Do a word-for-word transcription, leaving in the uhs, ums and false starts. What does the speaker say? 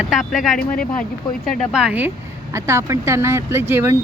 आता आपल्या गाडीमध्ये भाजी पोळीचा डबा आहे. आता आपण त्यांना यातलं जेवण.